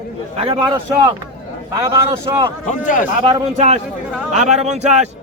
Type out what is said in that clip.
আগে 1200, 1250, 1250, 1250।